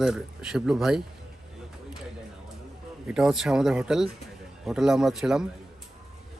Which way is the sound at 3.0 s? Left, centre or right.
Centre.